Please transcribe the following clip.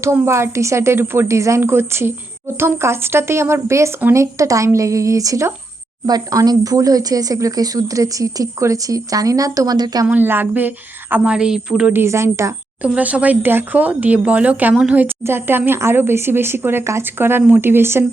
প্রথমবার টি শার্টের উপর ডিজাইন করছি। প্রথম কাজটাতেই আমার বেশ অনেকটা টাইম লেগে গিয়েছিল, বাট অনেক ভুল হয়েছে, সেগুলোকে শুধরেছি, ঠিক করেছি। জানি না তোমাদের কেমন লাগবে আমার এই পুরো ডিজাইনটা। তোমরা সবাই দেখো, দিয়ে বলো কেমন হয়েছে, যাতে আমি আরও বেশি বেশি করে কাজ করার মোটিভেশন।